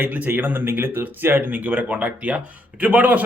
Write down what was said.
ചെയ്യണമെന്നുണ്ടെങ്കിൽ തീർച്ചയായിട്ടും നിങ്ങൾക്ക് ഇവരെ കോൺടാക്ട് ചെയ്യുക. ഒരുപാട് വർഷം.